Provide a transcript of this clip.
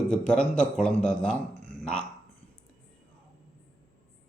பிறந்த குழந்தை தான் நான்.